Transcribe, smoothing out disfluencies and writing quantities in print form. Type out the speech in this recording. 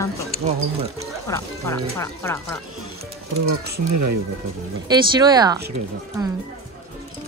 んと。わ、ほんまや。ほらほらほらほらほら。これはくすんでないよな、多分な。え、白や。白やな。うん。